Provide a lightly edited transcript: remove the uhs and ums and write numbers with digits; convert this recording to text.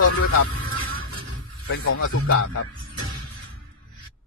พิ่มด้วยครับ เป็นของอสุกะครับ